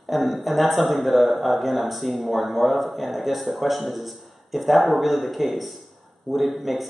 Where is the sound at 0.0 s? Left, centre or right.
Centre.